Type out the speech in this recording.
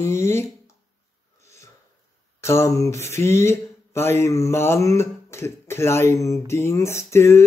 Kampfi, Weimann, Kleindienst.